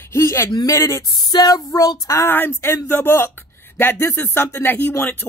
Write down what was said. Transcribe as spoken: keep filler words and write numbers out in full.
He admitted it several times in the book that this is something that he wanted to